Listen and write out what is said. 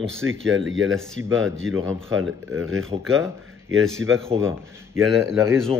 On sait qu'il y a la Siba, dit le Ramchal Rechoka, et il y a la Siba Krova. Il y a la raison.